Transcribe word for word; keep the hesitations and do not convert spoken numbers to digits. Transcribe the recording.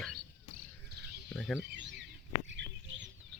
দেখেন।